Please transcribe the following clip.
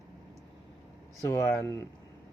ส่วน